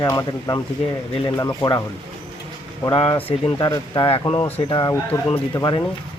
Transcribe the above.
আমাদের নাম থেকে রেলের নামে করা হলো। ওরা সেদিন তা এখনও সেটা উত্তর কোনো দিতে পারেনি।